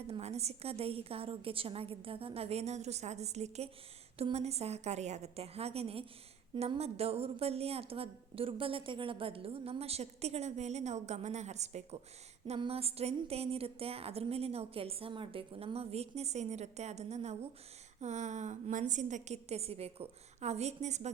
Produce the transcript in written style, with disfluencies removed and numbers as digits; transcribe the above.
ಮಾನಸಿಕ ದೈಹಿಕ ಆರೋಗ್ಯ ಚೆನ್ನಾಗಿದ್ದಾಗ ನಾವೇನಾದರೂ ಸಾಧಿಸಲಿಕ್ಕೆ ತುಂಬಾ ಸಹಕಾರಿಯಾಗುತ್ತೆ. ಹಾಗೆಯೇ ನಮ್ಮ ದೌರ್ಬಲ್ಯ ಅಥವಾ ದುರ್ಬಲತೆಗಳ ಬದಲು ನಮ್ಮ ಶಕ್ತಿಗಳ ಮೇಲೆ ನಾವು ಗಮನ ಹರಿಸ್ಬೇಕು. ನಮ್ಮ ಸ್ಟ್ರೆಂತ್ ಏನಿರುತ್ತೆ ಅದ್ರ ಮೇಲೆ ನಾವು ಕೆಲಸ ಮಾಡಬೇಕು. ನಮ್ಮ ವೀಕ್ನೆಸ್ ಏನಿರುತ್ತೆ ಅದನ್ನು ನಾವು ಮನಸ್ಸಿಂದ ಕಿತ್ತೆಸಿಬೇಕು. ಆ ವೀಕ್ನೆಸ್ ಬಗ್ಗೆ.